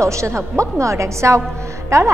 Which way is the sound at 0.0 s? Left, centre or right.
Right.